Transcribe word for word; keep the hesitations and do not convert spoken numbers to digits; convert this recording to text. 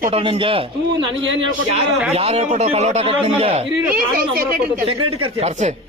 ಕೊಟ್ಟರು ನಿನ್ಗೆ? ತೂ ನನಗೇನ್ ಹೇಳ್ಕೊಟ್ಟ? ಯಾರು ಹೇಳ್ಕೊಟ್ರು ಕಳ್ಳೋಟ ಹಾಕಕ್ ನಿನ್ಗೆ? ಕರ್ಸಿ.